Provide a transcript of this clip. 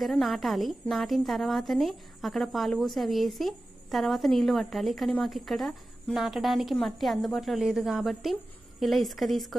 దగ్గర నాటాలి. నాటిన తర్వాతనే అక్కడ పాలు పోసి అవి వేసి తర్వాత నీళ్లు పట్టాలి. కానీ మాకు ఇక్కడ నాటడానికి మట్టి అందుబాటులో లేదు కాబట్టి ఇలా ఇసుక.